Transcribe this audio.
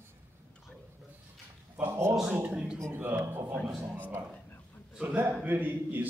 But also improve the performance on the run. So that really is.